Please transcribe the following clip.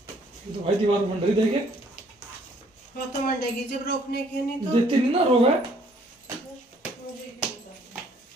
ये तो भाई दीवार बन रही देखे। वो तो मंडेगी जब रोकने के नहीं तो। देते नहीं ना रोवे। मुझे क्या पता।